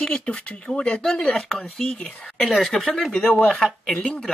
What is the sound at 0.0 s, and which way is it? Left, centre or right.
Speech, centre.